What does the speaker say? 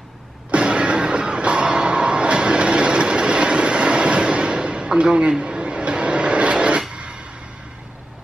I'm going in.